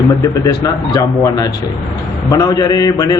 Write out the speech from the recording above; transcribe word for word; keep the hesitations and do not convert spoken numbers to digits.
મધ્યપ્રદેશના જાંબુઆના છે. બનાવ જ્યારે બનેલ.